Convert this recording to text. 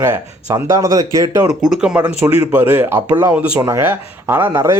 சந்தானத்தில் கேட்டு அவர் கொடுக்க மாட்டேன்னு சொல்லியிருப்பார் அப்படிலாம் வந்து சொன்னாங்க. ஆனால் நிறைய